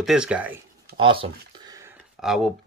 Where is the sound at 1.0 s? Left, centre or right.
Centre.